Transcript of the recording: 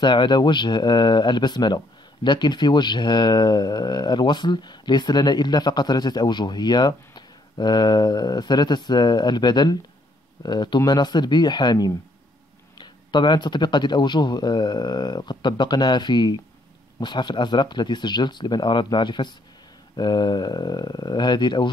على وجه البسملة، لكن في وجه الوصل ليس لنا إلا فقط ثلاثة أوجه، هي ثلاثة البدل ثم نصل بحاميم. طبعا تطبيق هذه الأوجه قد طبقناها في مصحف الأزرق الذي سجلت لمن أراد معرفة هذه الأوجه.